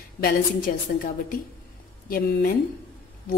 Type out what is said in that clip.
Balancing చేస్తాం కాబట్టి MnO.